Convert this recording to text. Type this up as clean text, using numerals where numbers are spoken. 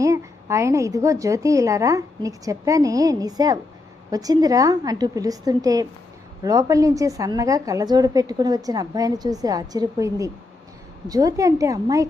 ఆయన ఇదిగో జ్యోతి ఇలారా, నీకు చెప్పానే నిశా వచ్చిందిరా అంటూ పిలుస్తుంటే లోపల నుంచి సన్నగా కళ్ళజోడు పెట్టుకుని వచ్చిన అబ్బాయిని చూసి ఆశ్చర్యపోయింది. జ్యోతి అంటే అమ్మాయి.